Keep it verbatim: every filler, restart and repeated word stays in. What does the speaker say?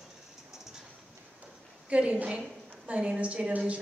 Good evening. My name is Jada Lee.